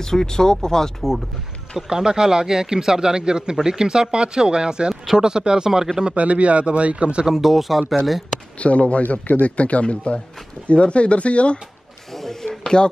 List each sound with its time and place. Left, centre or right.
0.0 s speech: centre
1.9 s speech: right
5.7 s speech: centre
6.1 s speech: right
7.2 s speech: centre
8.5 s a man's voice: left
12.1 s a sound: centre
12.6 s speech: left